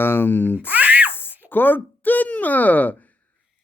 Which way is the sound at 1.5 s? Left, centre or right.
Left.